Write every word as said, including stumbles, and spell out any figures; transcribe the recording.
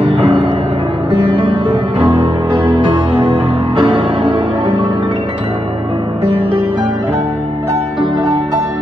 (no speech)